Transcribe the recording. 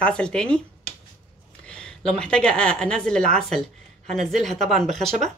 عسل تاني. لو محتاجه انزل العسل هنزلها طبعا بخشبه.